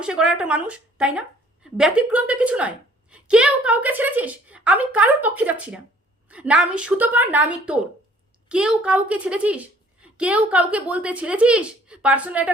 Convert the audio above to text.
গড়া একটা মানুষ, তাই না? ব্যতিক্রম তো কিছু নয়। কেউ কাউকে ছেড়েছিস? আমি কারোর পক্ষে যাচ্ছি না, না আমি সুতপা, না আমি তোর। কেউ কাউকে ছেড়েছিস? কেউ কাউকে বলতে ছেড়েছিস? পার্সোনাল একটা।